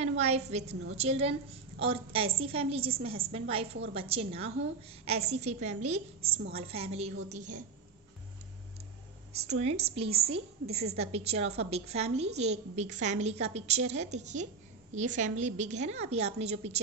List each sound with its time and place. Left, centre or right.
0.2 s a woman's voice: right
9.4 s a woman's voice: right